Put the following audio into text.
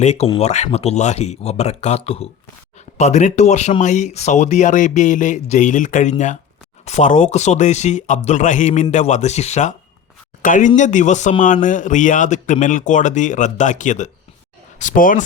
അലൈക്കും വറഹ്മത്തുള്ളാഹി വബറകാതുഹു. 18 വർഷമായി സൗദി അറേബ്യയിലെ ജയിലിൽ കഴിഞ്ഞ ഫറോക്ക് സ്വദേശി അബ്ദുൾ റഹീമിന്റെ വധശിക്ഷ കഴിഞ്ഞ ദിവസമാണ് റിയാദ് ക്രിമിനൽ കോടതി റദ്ദാക്കിയത്.